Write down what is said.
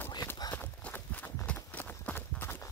Epa.